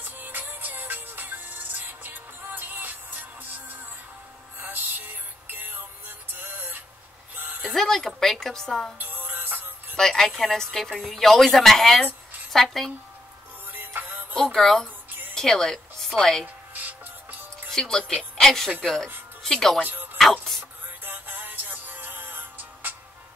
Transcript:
Is it like a breakup song? Like, I can't escape from you, you're always in my head type thing? Ooh, girl. Kill it. Slay. She looking extra good. She going out.